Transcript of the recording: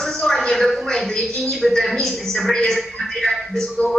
Процесуальні документи, які нібито містяться в реєстрі матеріалів досудового.